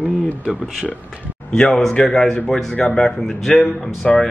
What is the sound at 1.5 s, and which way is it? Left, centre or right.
A man's voice, centre.